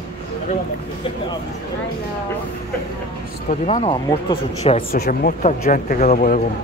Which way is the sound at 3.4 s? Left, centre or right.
Left.